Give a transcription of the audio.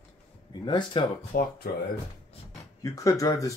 It'd be nice to have a clock drive. You could drive this